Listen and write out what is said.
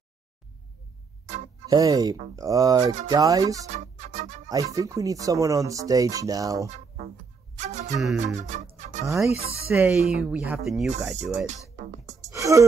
Hey, guys? I think we need someone on stage now. I say we have the new guy do it.